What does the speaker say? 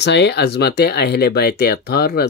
अज़मत अहले बैत अत्हार।